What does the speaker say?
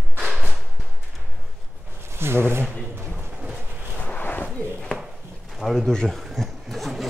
Dzień dobry. Ale duży.